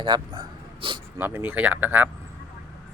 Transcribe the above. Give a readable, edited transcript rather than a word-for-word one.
ครับ น็อตไม่มีขยับนะครับ